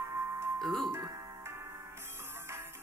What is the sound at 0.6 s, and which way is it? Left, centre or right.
Speech, centre.